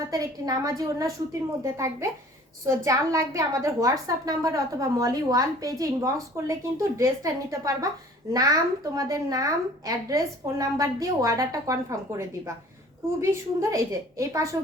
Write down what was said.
হাতের একটি নামাজি ওড়না সুতির মধ্যে থাকবে। সো যার লাগবে আমাদের হোয়াটসঅ্যাপ নাম্বার অথবা মলি ওয়ান পেজে ইনবক্স করলে কিন্তু ড্রেসটা নিতে পারবা। নাম, তোমাদের নাম, address, phone number দিয়ে অর্ডারটা কনফার্ম করে দিবা। খুবই সুন্দর। এই যে এই পাশেও।